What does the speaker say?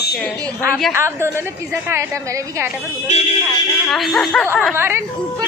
भैया आप दोनों ने पिज्जा खाया था, मैंने भी खाया था, पर उन्होंने भी खाया था। तो हमारे ऊपर।